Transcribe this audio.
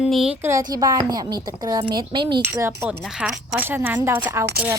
นี้เกลือที่บ้านเนี่ยมีแต่เกลือเม็ดไม่มีเกลือป่นนะคะ เพราะฉะนั้นเราจะเอาเกลือ